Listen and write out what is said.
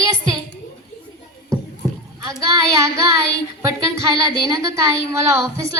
असते. अगं आई, अगं आई, पटकन खायला दे ना ग काही, मला ऑफिसला.